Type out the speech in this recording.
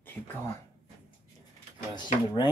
Keep going. You want to see the rain?